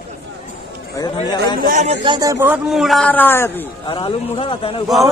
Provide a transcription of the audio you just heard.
धनिया बहुत मुड़ा रहा है अभी। और आलू मुड़ा रहता है ना।